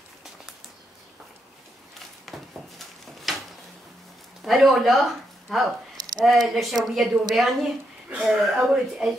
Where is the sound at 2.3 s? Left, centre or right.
Centre.